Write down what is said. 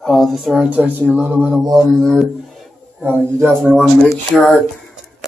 The threads. I see a little bit of water there. You definitely want to make sure.